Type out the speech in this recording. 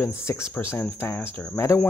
6% faster. MeTA